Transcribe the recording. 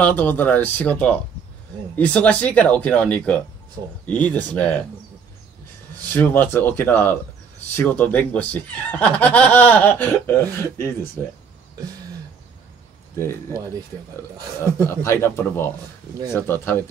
なと思ったら仕事。うん。忙しいから沖縄に行く。そう。いいですね。週末沖縄仕事弁護士。いいですね。で、お会いできてよかった。パイナップルもちょっと食べて。